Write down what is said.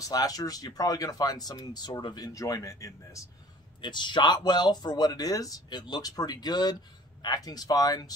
Slashers, you're probably going to find some sort of enjoyment in this. It's shot well for what it is. It looks pretty good. Acting's fine.